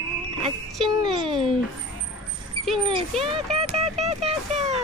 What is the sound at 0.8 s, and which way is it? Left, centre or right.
Music, centre.